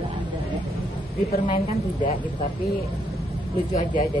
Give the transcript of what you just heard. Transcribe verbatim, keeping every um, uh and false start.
Dipermainkan tidak gitu, tapi lucu aja.